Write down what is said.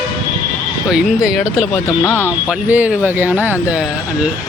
So இந்த இடத்துல பார்த்தோம்னா பல்வேறு வகையான அந்த.